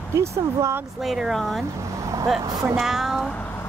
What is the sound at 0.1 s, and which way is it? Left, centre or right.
Speech, right.